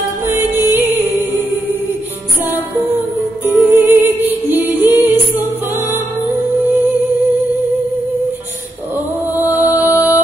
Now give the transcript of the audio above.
Мені загоїти її словами. О.